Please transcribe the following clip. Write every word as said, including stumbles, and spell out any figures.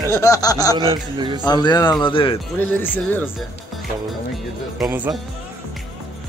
Biz onu hepsini göster. Anlayan anladı, evet. Kuleleri seviyoruz ya. Ramazan.